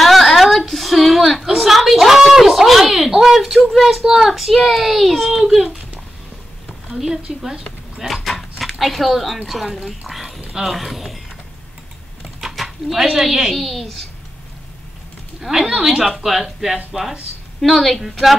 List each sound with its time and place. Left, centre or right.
0.0 s a sound: centre
3.2 s a child's voice: centre
4.0 s a woman's voice: centre
4.3 s a child's voice: centre
6.9 s a woman's voice: centre
8.1 s dog: centre
9.8 s a child's voice: centre
12.5 s speech: centre
15.5 s a child's voice: centre